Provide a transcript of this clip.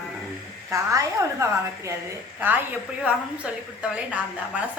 காயே ஒழுங்கா வாங்க தெரியாது. காய் எப்படி வாங்கணும்னு சொல்லி கொடுத்தவளே நான் தான். மனசு.